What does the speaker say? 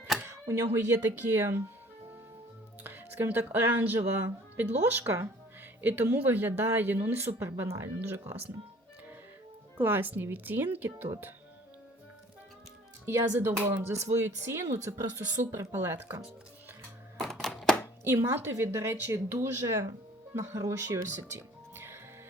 У нього є такі, скажімо так, оранжева підложка, і тому виглядає, ну, не супер банально, дуже класно. Класні відтінки тут. Я задоволена за свою ціну, це просто супер палетка. І матові, до речі, дуже на хорошій висоті.